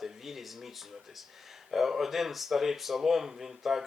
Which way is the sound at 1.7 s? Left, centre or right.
Centre.